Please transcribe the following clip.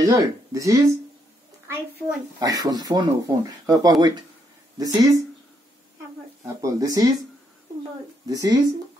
This is iPhone. iPhone, phone, oh phone. Wait. This is Apple. Apple. This is Ball. This is